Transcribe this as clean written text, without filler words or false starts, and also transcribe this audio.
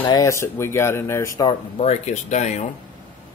The acid we got in there starting to break us down.